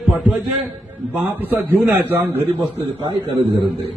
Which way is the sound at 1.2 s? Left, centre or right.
Right.